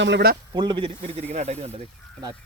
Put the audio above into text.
നമ്മളിവിടെ ഫുള്ള് വിരിച്ചിരിക്കുന്നത് കേട്ടോ. ഇത് കണ്ടത്.